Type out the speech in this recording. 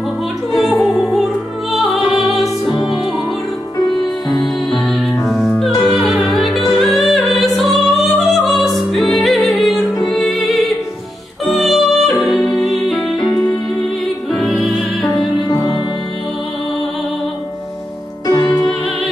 Azzurra sorte, e che sospiri la libertà.